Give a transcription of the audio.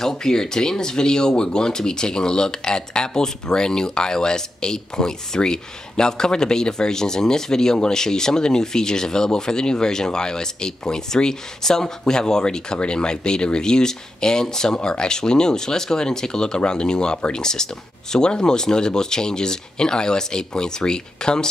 Help here. Today in this video, we're going to be taking a look at Apple's brand new iOS 8.3. Now, I've covered the beta versions. In this video, I'm going to show you some of the new features available for the new version of iOS 8.3. Some we have already covered in my beta reviews, and some are actually new. So let's go ahead and take a look around the new operating system. So one of the most notable changes in iOS 8.3 comes